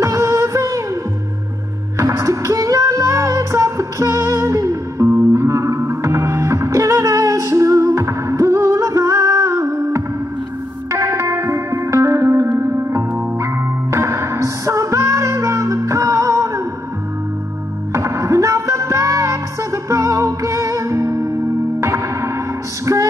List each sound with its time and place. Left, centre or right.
0.0 s a sound: right
2.0 s music: right
17.9 s music: right